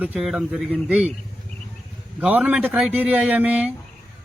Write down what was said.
చేయడం జరిగింది. Government criteria ఏమి?